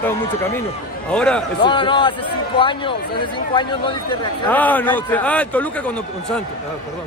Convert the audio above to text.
Mucho camino. Ahora No, hace 5 años, hace 5 años no diste reacción. Ah, no, Toluca con Santos. Ah, perdón.